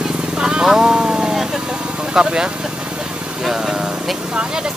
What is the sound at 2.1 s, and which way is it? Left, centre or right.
Speech, right.